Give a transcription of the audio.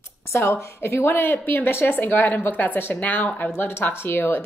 So if you want to be ambitious and go ahead and book that session now, I would love to talk to you.